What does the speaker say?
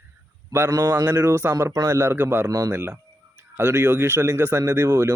വരണോ, അങ്ങനൊരു സമർപ്പണം എല്ലാവർക്കും വരണമെന്നില്ല. അതൊരു യോഗീശ്വരലിംഗ സന്നിധി പോലും.